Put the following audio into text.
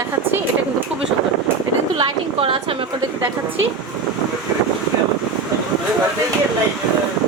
দেখাচ্ছি, এটা কিন্তু খুবই সুন্দর, এটা কিন্তু লাইটিং করা আছে, আমি আপনাদেরকে দেখাচ্ছি।